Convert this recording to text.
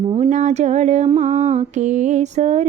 યમુના જળમાં કેસર.